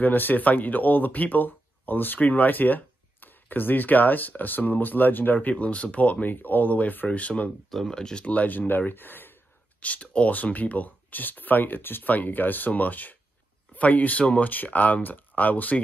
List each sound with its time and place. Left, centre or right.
0.0 s speech: left
7.7 s speech: centre
8.3 s speech: left
9.8 s speech: left